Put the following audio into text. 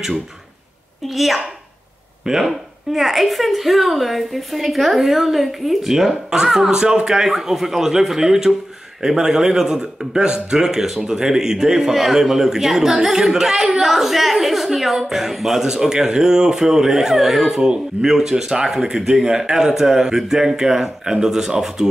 YouTube? Ja. Ja? Ja, ik vind het heel leuk. Ik vind het een heel leuk iets. Ja? Als ik voor mezelf kijk of ik alles leuk vind aan YouTube, ik merk alleen dat het best druk is. Want het hele idee van alleen maar leuke dingen doen met je kinderen. Dat is niet altijd. Maar het is ook echt heel veel regelen, heel veel mailtjes, zakelijke dingen, editen, bedenken. En dat is af en toe